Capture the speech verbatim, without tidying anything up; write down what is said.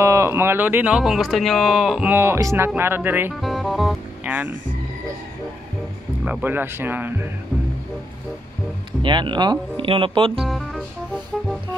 Mga lodi, no, kung gusto nyo mo snack nara dire. Yan. Babalas yan. Yan, oh, yun na pod.